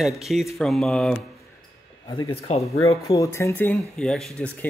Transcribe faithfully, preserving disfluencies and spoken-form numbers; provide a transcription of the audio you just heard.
Had Keith from, uh, I think it's called Real Cool Tinting. He actually just came.